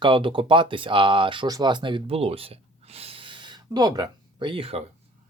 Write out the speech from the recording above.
Цікаво докопатись, а що ж власне відбулося? Добре, поїхали.